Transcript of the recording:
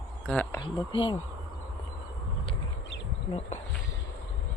ก็บ่แพง เนาะ